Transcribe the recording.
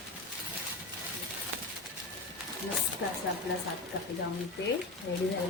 मस्त असा आपला 7 कापी जामून ते रेडी झाले.